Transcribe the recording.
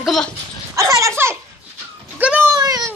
Come on. Outside, outside. Good boy.